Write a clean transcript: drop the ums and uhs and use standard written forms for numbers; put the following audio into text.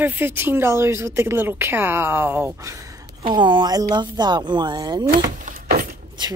For $15 with the little cow. Oh, I love that one. It's